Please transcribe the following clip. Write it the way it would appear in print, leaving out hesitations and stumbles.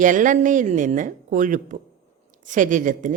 എള്ളെണ്ണയിൽ നിന്ന് കൊഴുപ്പ് ശരീരത്തിന്.